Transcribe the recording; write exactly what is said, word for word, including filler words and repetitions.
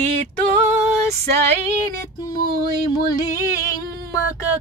Dito sa init mo'y muling.